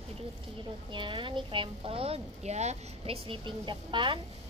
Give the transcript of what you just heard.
Kirut-kirutnya nih krempel, dia resleting depan.